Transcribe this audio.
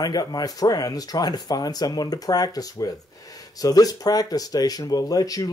Up my friends trying to find someone to practice with. So this practice station will let you